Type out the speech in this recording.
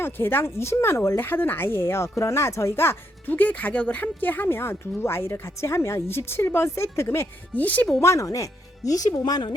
개당 20만원 원래 하던 아이예요. 그러나 저희가 두 개 가격을 함께 하면, 두 아이를 같이 하면 27번 세트 금액 25만원에.